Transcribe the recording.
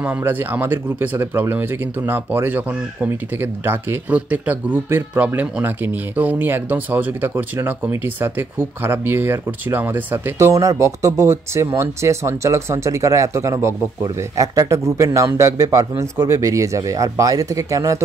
আমরা যে আমাদের গ্রুপের সাথে প্রবলেম হয়েছে, কিন্তু না, পরে যখন কমিটি থেকে ডাকে প্রত্যেকটা গ্রুপের প্রবলেম ওনাকে নিয়ে, তো উনি একদম সহযোগিতা করছিল না কমিটির সাথে, খুব খারাপ বিহেভিয়ার করছিল আমাদের সাথে। তো ওনার বক্তব্য হচ্ছে মঞ্চে সঞ্চালক সঞ্চালিকারা এত কেন বকবক করবে, একটা একটা গ্রুপের নাম ডাকবে, পারফরমেন্স করবে, বেরিয়ে যাবে, আর বাইরে থেকে কেন এত